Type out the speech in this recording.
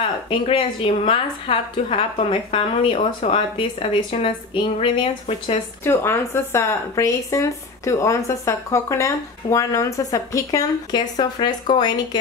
Ingredients you must have to have, but my family also add these additional ingredients, which is 2 ounces of raisins, 2 ounces of coconut, 1 ounce of pecan, queso fresco, any